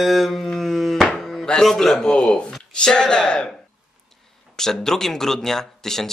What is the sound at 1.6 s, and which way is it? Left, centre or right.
Speech, centre.